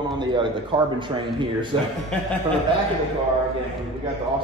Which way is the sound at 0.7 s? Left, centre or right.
Centre.